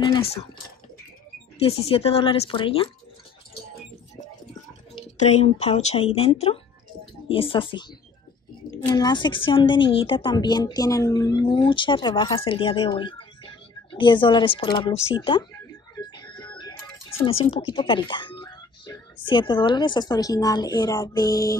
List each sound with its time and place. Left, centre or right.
0.0 s a woman's voice: centre
1.6 s speech: left
4.9 s speech: left
8.8 s a woman's voice: centre
16.2 s music: centre
17.5 s speech: centre